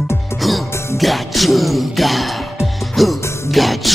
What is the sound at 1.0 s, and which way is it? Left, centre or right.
Music, centre.